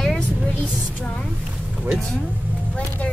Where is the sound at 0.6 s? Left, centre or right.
Centre.